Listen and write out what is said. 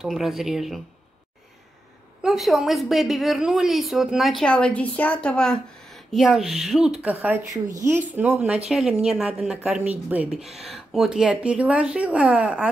Потом разрежу. Ну все, мы с Бэби вернулись. Вот начало 10-го. Я жутко хочу есть, но вначале мне надо накормить Бэби. Вот я переложила.